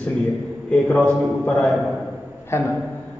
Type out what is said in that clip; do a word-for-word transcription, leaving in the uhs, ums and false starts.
इसलिए ए cross B ऊपर आएगा, है ना।